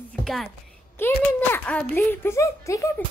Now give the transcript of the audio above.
God.